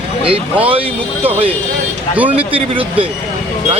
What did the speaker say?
এই ভয় মুক্ত হয়ে দুর্নীতির বিরুদ্ধে।